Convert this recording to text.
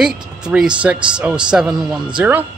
836-0710.